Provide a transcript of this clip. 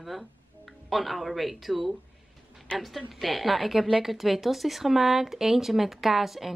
We on our way to Amsterdam. Nou, ik heb lekker twee tosties gemaakt. Eentje met kaas en